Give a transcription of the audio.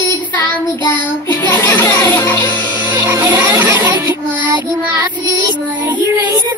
The farm we go.